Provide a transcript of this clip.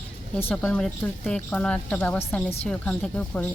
এই সকল মৃত্যুতে কোনো একটা ব্যবস্থা নিশ্চয়ই ওখান থেকেও করে।